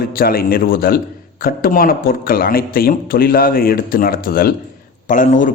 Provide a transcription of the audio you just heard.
தொழிற்சாலை நிறுவுதல், கட்டுமான பொருட்கள் அனைத்தையும் தொழிலாக எடுத்து நடத்துதல், பல நூறு.